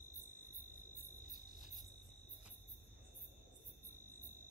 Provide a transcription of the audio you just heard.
(no speech)